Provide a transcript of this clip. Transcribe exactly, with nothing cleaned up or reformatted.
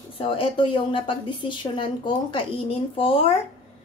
So, ito yung napagdesisyonan kong kainin for